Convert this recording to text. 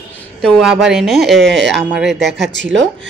তো ও আবার এনে আমারে দেখাচ্ছিল।